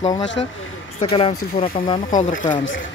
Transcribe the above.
Obunachilar, ustakalarimiz telefon raqamlarini qoldirib qo'yamiz.